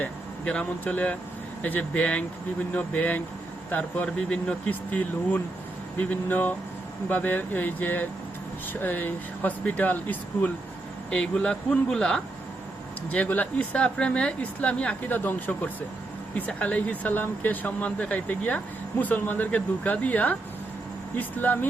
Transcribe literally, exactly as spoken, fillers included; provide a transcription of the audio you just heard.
গ্রাম অঞ্চলে এই যে ব্যাংক, বিভিন্ন ব্যাংক, তারপর বিভিন্ন কিস্তি লোন, বিভিন্নভাবে এই যে হসপিটাল, স্কুল, এইগুলা কোনগুলা যেগুলা ঈসা প্রেমে ইসলামী আকিদা ধ্বংস করছে। ঈসা আলাইহিস সালামকে সম্মান দেখাইতে গিয়া মুসলমানদেরকে ধোঁকা দিয়া ইসলামী।